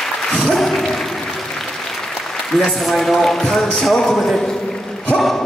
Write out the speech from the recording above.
はい、皆様への感謝を込めて。はっ。